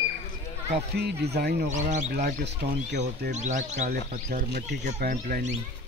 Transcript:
काफ़ी डिज़ाइन वगैरह black stone के होते हैं, ब्लैक काले पत्थर, मिट्टी के पाइप लाइनिंग।